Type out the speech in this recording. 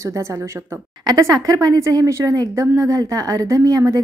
सुद्धा चालू शकतो. आता साखर पाणीचं हे मिश्रण एकदम न घालता अर्ध मी यामध्ये.